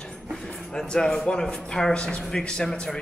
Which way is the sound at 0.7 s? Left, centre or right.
Centre.